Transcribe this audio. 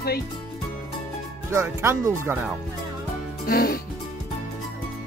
So the candle's gone out.